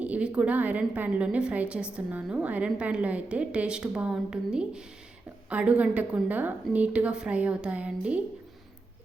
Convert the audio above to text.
ఇవి కూడా iron ప్యాన్లోనే fry చేస్తున్నాను. ఐరన్ ప్యాన్లో అయితే టేస్ట్ బాగుంటుంది, అడుగంటకుండా నీట్గా ఫ్రై అవుతాయండి.